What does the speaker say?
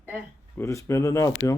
Görüşmeyeli ne yapıyorsun?